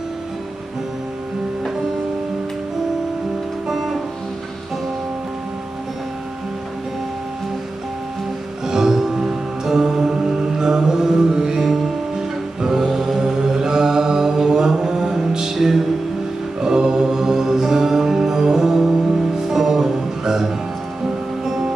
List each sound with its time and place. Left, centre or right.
3.6 s music: centre
8.6 s music: centre
11.6 s music: centre
13.4 s mantra: right
15.5 s music: centre
16.6 s music: right
18.6 s music: centre